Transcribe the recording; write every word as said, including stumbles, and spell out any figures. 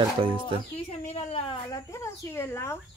Ahí usted. Aquí se mira la, la tierra así de lado.